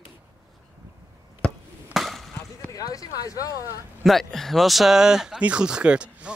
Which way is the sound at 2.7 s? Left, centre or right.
Left.